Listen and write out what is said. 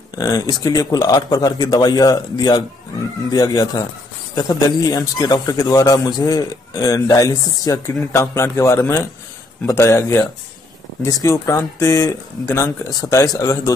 इसके लिए कुल 8 प्रकार की दवाइयाँ दिया गया था तथा दिल्ली एम्स के डॉक्टर के द्वारा मुझे डायलिसिस या किडनी ट्रांसप्लांट के बारे में बताया गया, जिसके उपरांत दिनांक 27 अगस्त।